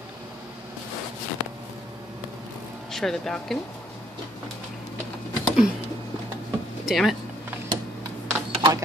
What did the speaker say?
Show the balcony. Damn it.